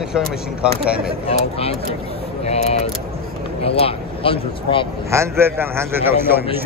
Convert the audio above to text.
Sewing machine counts I made? All kinds of, a lot, hundreds probably. Hundreds and hundreds of sewing machines.